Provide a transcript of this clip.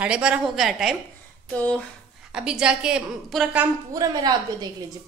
12:30 हो गया टाइम। तो अभी जाके पूरा काम पूरा मेरा आप देख लीजिए।